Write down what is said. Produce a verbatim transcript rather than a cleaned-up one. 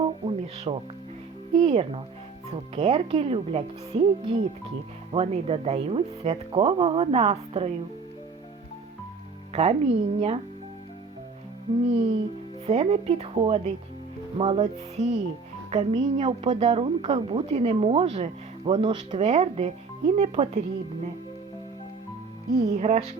У мішок. Вірно, цукерки люблять всі дітки, вони додають святкового настрою. Каміння. Ні, це не підходить. Молодці, каміння в подарунках бути не може, воно ж тверде і не потрібне. Іграшки.